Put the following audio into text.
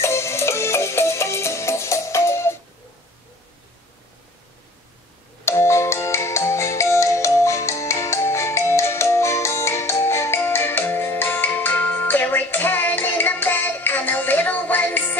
There were 10 in the bed, and a little one said.